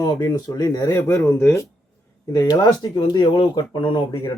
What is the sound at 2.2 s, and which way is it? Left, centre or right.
Speech, left.